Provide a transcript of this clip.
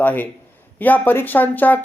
आहे. या परीक्षांच्या.